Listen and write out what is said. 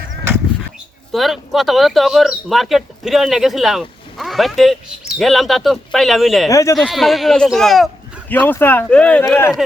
তোর কথা বলে তো অগর মার্কেট ফিরে নিয়ে গেছিলাম, বাইতে গেলাম তা তো পাইলামই না। এই যে দোস্ত, কি অবস্থা?